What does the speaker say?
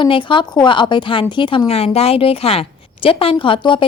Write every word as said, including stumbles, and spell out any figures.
ในครอบครัวเอาไปทานที่ทำงานได้ด้วยค่ะ เจ๊ปันขอตัวไป